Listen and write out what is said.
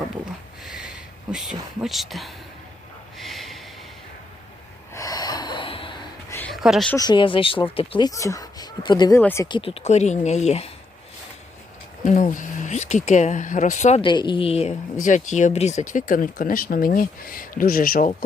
Була. Ось, бачите. Хорошо, що я зайшла в теплицю і подивилася, які тут коріння є. Ну, скільки розсади, і взяти її обрізати, викинути, звісно, мені дуже жалко.